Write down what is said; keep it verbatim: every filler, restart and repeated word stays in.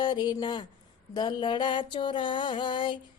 હરિના દલડા ચોરાય.